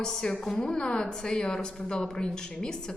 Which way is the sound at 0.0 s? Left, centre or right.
Centre.